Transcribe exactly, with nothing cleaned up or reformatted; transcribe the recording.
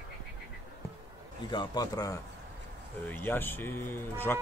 Liga a patra Iași joacă.